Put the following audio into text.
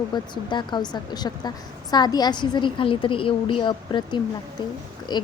सोबतसुद्धा खाऊ शकता. साधी अशी जरी खाल्ली तरी एवढी अप्रतिम लागते.